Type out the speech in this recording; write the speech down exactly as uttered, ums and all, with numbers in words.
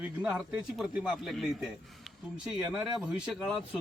विघ्नहर्त्याची प्रतिमा आपल्याकडे इथे आहे. तुमची येणाऱ्या भविष्य काळात.